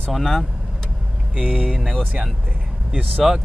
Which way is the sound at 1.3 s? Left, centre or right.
Right.